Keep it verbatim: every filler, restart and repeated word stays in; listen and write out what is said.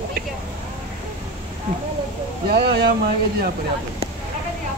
या या या मागे जी, यहाँ पर यहाँ पर।